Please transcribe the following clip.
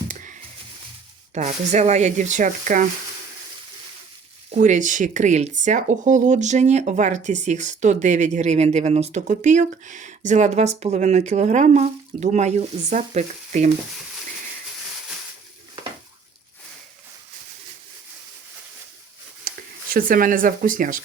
Так, взяла я, дівчатка, курячі крильця охолоджені, вартість їх 109 гривень 90 копійок. Взяла 2,5 кг, думаю, запекти. Що це в мене за вкусняшка?